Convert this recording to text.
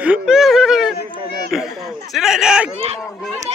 Sinai leng.